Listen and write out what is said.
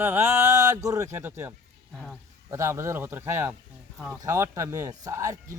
রাত গরুর খেতে তুই হ্যাঁ। আমরা যেন হতরে খাইয়াম। হ্যাঁ। খাওয়ারটা মে 4 কিলো।